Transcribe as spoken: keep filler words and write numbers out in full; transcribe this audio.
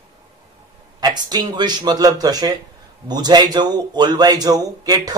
એક્સટિંગ્વિશ મતલબ થશે બુઝાઈ જવું, ઓલવાઈ જવું કે.